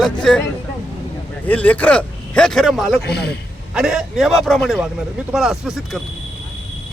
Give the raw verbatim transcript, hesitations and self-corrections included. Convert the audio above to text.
मालकचे हे लेकरं हे खरे मालक होणार आहेत आणि नियमाप्रमाणे वागणार आहेत. मी तुम्हाला आश्वासित करतो.